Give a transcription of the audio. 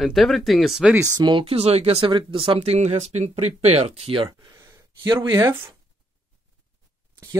And everything is very smoky, so I guess something has been prepared here. Here we have.